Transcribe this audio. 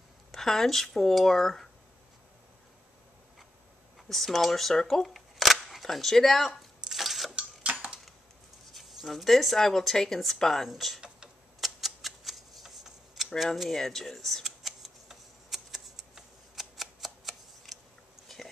Punch for the smaller circle. Punch it out. Now this I will take and sponge around the edges.